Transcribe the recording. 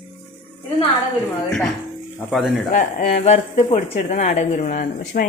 ഇത് നാടൻ കുരുമുളക് കേട്ടാ. അപ്പൊ അതന്നെ ഇടാം. വറുത്ത് പൊടിച്ചെടുത്ത നാടൻ കുരുമുളകാണ്. പക്ഷെ.